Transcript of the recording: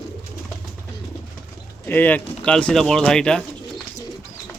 এই এক কালশিরা বড় ধাড়িটা।